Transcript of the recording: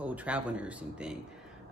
Whole travel nursing thing.